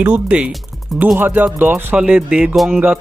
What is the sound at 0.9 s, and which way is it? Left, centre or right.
Speech, centre.